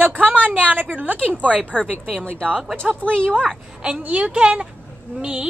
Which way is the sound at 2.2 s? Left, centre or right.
Left.